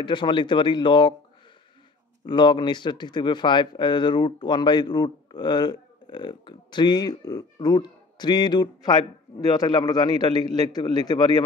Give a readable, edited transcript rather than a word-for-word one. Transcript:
এটা সমান লিখতে পারি লগ নিচটা ঠিক থাকবে 5 root 1 by root 3 root 3 root 5 দেওয়া থাকলে আমরা জানি এটা লিখতে পারি।